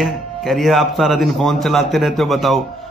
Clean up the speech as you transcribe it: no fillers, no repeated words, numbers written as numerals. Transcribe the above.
कह रही है आप सारा दिन फोन चलाते रहते हो, बताओ।